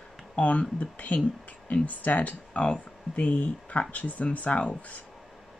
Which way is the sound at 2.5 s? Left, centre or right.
Left.